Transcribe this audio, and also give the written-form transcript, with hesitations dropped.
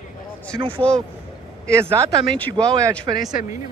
Se não for exatamente igual, a diferença é mínima.